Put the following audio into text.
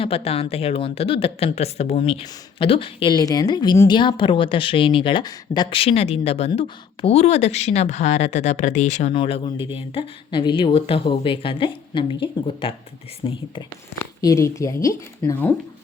ಪಥ ಅಂತ ಹೇಳುವಂಥದ್ದು ದಕ್ಕನ್ ಪ್ರಸ್ಥಭೂಮಿ. ಅದು ಎಲ್ಲಿದೆ ಅಂದರೆ ವಿಂಧ್ಯ ಪರ್ವತ ಶ್ರೇಣಿಗಳ ದಕ್ಷಿಣದಿಂದ ಬಂದು ಪೂರ್ವ ದಕ್ಷಿಣ ಭಾರತದ ಪ್ರದೇಶವನ್ನು ಒಳಗೊಂಡಿದೆ ಅಂತ ನಾವಿಲ್ಲಿ ಓದ್ತಾ ಹೋಗಬೇಕಾದ್ರೆ ನಮಗೆ ಗೊತ್ತಾಗ್ತದೆ ಸ್ನೇಹಿತರೆ. ಈ ರೀತಿಯಾಗಿ ನಾವು.